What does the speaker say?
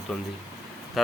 అవుతుంది.